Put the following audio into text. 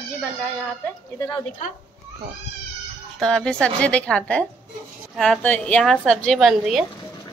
सब्जी बन रहा है यहाँ पे, इधर आओ दिखा। तो अभी सब्जी दिखाते हैं। हाँ, तो यहाँ सब्जी बन रही है।